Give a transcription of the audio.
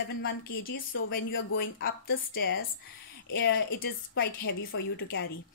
kg. So when you are going up the stairs, it is quite heavy for you to carry.